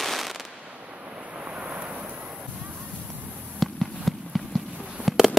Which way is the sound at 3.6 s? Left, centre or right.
Centre.